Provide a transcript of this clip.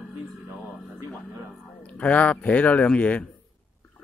堅持到喎，頭先暈咗兩下。係啊，撇咗兩嘢。